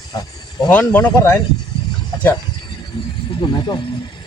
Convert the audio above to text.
হ্যাঁ, ওহন মনে করেন, আচ্ছা, নাই তো।